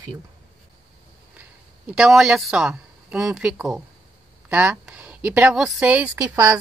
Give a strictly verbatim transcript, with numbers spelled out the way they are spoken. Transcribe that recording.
Fio. Então, olha só como ficou, tá? E para vocês que fazem